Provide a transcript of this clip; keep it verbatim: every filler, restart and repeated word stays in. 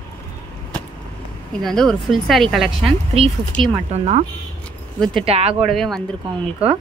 இது வந்து ஒரு full saree collection, three fifty மட்டும்தான். வித் டேகோடவே வந்திருக்கும் உங்களுக்கு.